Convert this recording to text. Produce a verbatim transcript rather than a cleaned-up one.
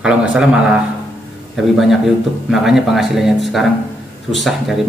Kalau nggak salah malah lebih banyak YouTube, makanya penghasilannya itu sekarang susah cari.